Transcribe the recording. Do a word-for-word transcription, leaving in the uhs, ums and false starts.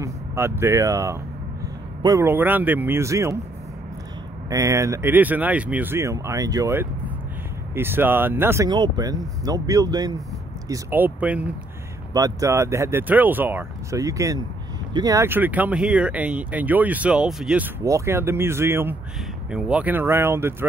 At the uh, Pueblo Grande Museum, and it is a nice museum. I enjoy it. It's uh, nothing open, no building is open, but uh, the, the trails are. So you can you can actually come here and enjoy yourself just walking at the museum and walking around the trail.